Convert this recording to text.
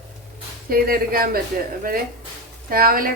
ചെയ്തെടുക്കാൻ പറ്റും. അപ്പോഴേ രാവിലെ.